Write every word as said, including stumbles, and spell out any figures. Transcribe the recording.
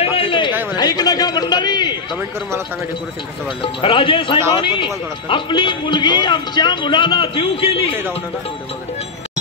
बाकी तुम्ही काय म्हणा? ऐकलं का मंडळी? कमेंट करून मला सांगा डेकोरेशन कसं वाटलं तुम्हाला. राजे साहेबांनी आपली मुलगी आमच्या मुलाला देऊ केली. कुठे जाऊ नका, व्हिडिओ बघत.